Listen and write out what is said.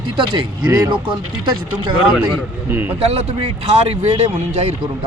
तिथंच आहे, हिरे लोक तिथंच आहे तुमच्या गावातही. पण त्यांना तुम्ही ठार वेडे म्हणून जाहीर करून.